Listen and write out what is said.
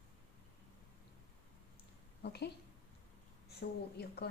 Okay, so యొక్క.